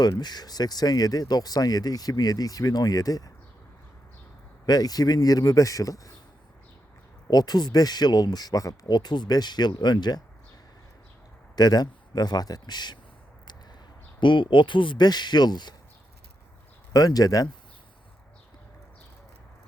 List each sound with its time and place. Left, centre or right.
0.0 s speech: left
4.6 s a man's voice: left
7.3 s speech: left
11.5 s speech: left
14.5 s speech: left
16.9 s a man's voice: left